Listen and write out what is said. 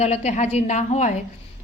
আদালতে হাজির না হওয়ায়।